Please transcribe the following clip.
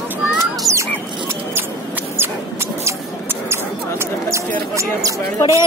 जब तक चेयर पड़ी है तो बैठ। पड़े।